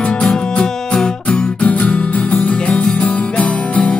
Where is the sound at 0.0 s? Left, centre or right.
Left.